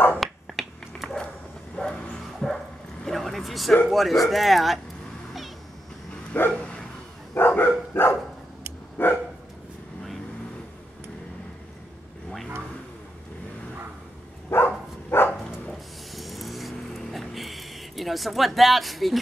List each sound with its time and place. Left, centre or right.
0.2 s finger snapping: centre
1.8 s bow-wow: centre
3.1 s a sound: centre
3.9 s speech: centre
6.5 s bow-wow: centre
7.3 s dog: left
14.5 s a sound: left
16.2 s vehicle: centre